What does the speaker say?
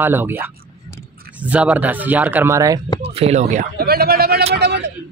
हो गया, ज़बरदस्त यार्कर मारा है, फेल हो गया।